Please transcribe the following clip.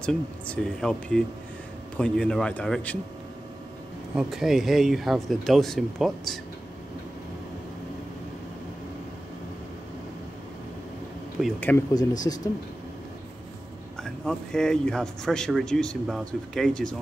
To help you point you in the right direction. Okay, here you have the dosing pot. Put your chemicals in the system. And up here you have pressure reducing valves with gauges.